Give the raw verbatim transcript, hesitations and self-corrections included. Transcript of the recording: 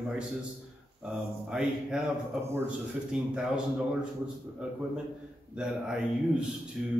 Devices. Um, I have upwards of fifteen thousand dollars worth of equipment that I use to.